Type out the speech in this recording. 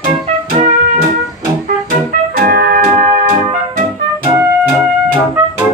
(no speech)